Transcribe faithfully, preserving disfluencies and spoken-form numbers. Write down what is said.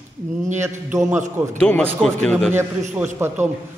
Нет, до Московкина. До Московкина, да. Мне пришлось потом.